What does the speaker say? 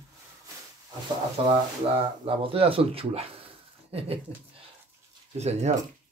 Hasta la botella son chulas. Sí, señor.